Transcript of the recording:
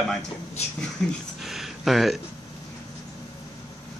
Mine too. All right.